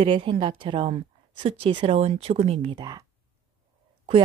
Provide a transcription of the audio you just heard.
생각처럼 수치스러운 죽음입니다.